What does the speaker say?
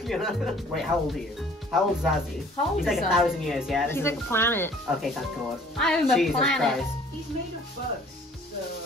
You know? Wait, how old are you? How old is Zazzy? He's How old is Zazzy? like 1,000 years, yeah. He's like a planet. Okay, thank God. I am a planet. Jesus Christ. He's made of bugs, so.